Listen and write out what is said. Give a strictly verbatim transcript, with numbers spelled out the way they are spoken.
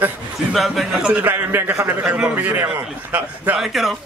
Sëñ Ibrahima Mbengue. Sëñ Ibrahima Mbengue xam ne li xew moom mi ngi ree moom. Waaye keroog.